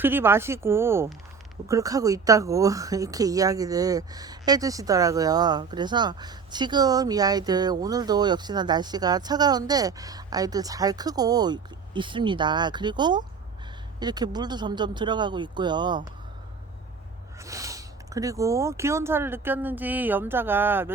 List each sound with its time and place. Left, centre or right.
0.0 s speech: centre
17.4 s speech: centre